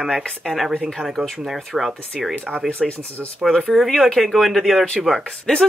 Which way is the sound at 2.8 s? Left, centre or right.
Centre.